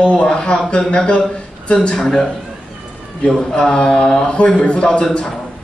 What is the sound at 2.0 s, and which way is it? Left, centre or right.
Speech, centre.